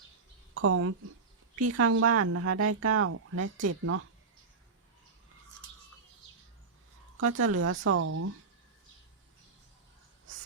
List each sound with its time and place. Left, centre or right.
0.5 s a woman's voice: right
7.2 s speech: right